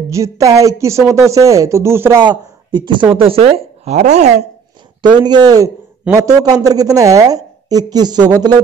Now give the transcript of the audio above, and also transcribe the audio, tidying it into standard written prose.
जीतता है 2100 मतों से, तो दूसरा 2100 मतों से हारा है। तो इनके मतों का अंतर कितना है? 2100, मतलब।